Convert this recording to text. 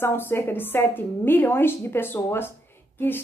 São cerca de 7 milhões de pessoas que